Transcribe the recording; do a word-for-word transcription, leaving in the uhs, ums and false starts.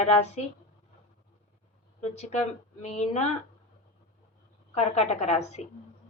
రాశి, వృశ్చిక, మీన, కర్కాటక రాశి.